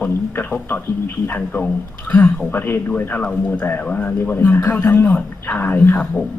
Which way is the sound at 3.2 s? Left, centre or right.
Centre.